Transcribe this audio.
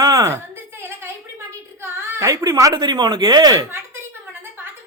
வந்துருச்சா? எல்லாம் கைப்பிடி மாட்டிட்டு இருக்கோம். கைப்பிடி மாட்ட தெரியுமா உனக்கு? மாட்ட தெரியுமா? நான் தான்.